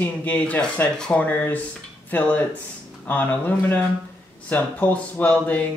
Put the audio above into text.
Gauge outside corners, fillets on aluminum, some pulse welding.